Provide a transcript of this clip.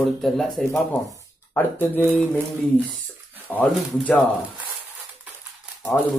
தெரியல. சரி பார்ப்போம். அடுத்தது மெண்டிஸ் ஆலு புஜா. ஆலு.